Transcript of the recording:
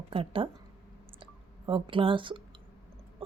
కట్ట, ఒక గ్లాసు.